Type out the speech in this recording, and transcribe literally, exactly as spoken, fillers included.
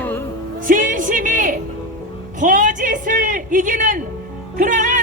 진심이 거짓을 이기는 그러한.